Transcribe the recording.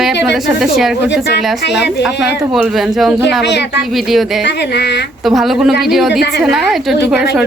আপনাদের সাথে শেয়ার করতে চলে আসলাম। আপনারা তো বলবেন যে অঞ্জনা আমাদের কি ভিডিও দেয়, তো ভালো কোনো ভিডিও দিচ্ছে না, একটু একটু করে।